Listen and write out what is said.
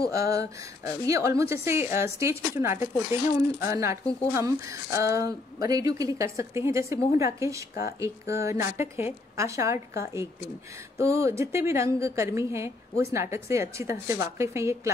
ये ऑलमोस्ट जैसे स्टेज के जो नाटक होते हैं उन नाटकों को हम रेडियो के लिए कर सकते हैं। जैसे मोहन राकेश का एक नाटक है आषाढ़ का एक दिन, तो जितने भी रंगकर्मी हैं वो इस नाटक से अच्छी तरह से वाकिफ़ हैं। ये।